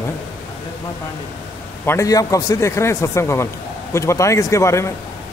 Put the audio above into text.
पांडे जी, आप कब से देख रहे हैं सत्संग भवन? कुछ बताएंगे इसके बारे में?